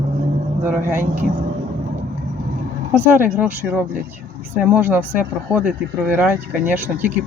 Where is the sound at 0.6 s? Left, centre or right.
Centre.